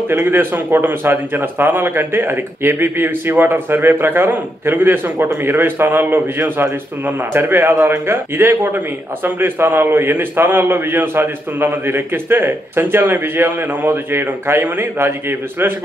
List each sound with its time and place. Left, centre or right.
0.1 s a man's voice: right